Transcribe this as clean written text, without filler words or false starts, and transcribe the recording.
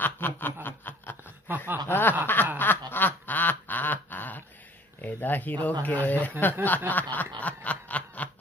枝広家。